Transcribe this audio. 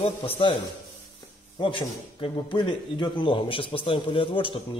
Вот поставим. В общем, как бы пыли идет много. Мы сейчас поставим пылеотвод, чтобы не